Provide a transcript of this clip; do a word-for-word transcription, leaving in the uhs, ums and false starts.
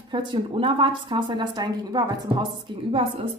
Plötzlich und unerwartet. Es kann auch sein, dass dein Gegenüber, weil es im Haus des Gegenübers ist,